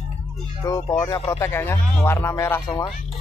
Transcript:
Tuh powernya Protek kayaknya, warna merah semua.